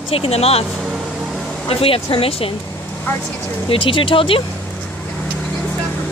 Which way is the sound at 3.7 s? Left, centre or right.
Left.